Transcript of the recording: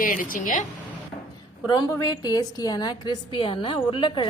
ஆயிடுச்சுங்க. ரொம்பவே டேஸ்டியான கிறிஸ்பியான உருளைக்கிழங்கு.